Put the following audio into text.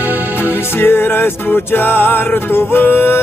Quisiera escuchar tu voz.